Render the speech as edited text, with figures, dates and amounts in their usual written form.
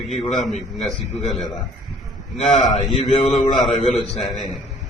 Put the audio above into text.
కూడా మీకు ఇంకా సిగ్గుగా లేదా? ఇంకా ఈ వేవ్లో కూడా 60,000 వచ్చినాయని.